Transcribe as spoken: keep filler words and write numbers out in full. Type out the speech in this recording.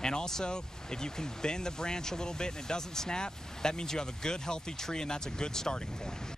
And also, if you can bend the branch a little bit and it doesn't snap, that means you have a good healthy tree, and that's a good starting point.